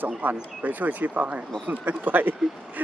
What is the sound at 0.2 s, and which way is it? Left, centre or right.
Speech, right.